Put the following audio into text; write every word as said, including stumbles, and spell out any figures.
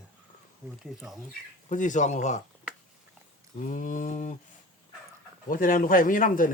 ผู้ที่สอง ผู้ที่สองบ่พ่อ อืม โอ้แสดงลูกไผ่มีน้ำตัว